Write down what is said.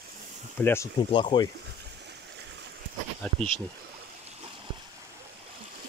Пляж тут неплохой. Отличный.